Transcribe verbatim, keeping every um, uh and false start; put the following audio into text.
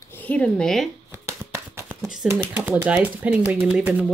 hidden there, which is in a couple of days, depending where you live in the world.